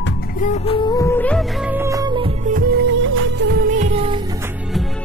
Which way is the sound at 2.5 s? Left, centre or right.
Right.